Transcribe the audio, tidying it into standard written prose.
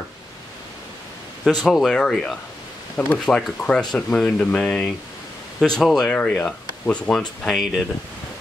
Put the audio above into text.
This whole area, that looks like a crescent moon to me. This whole area was once painted.